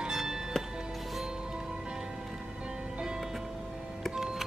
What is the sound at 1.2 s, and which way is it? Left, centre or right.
Music, centre.